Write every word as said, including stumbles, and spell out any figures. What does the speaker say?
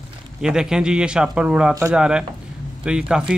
ये देखें जी, ये शापर उड़ाता जा रहा है। तो ये काफ़ी।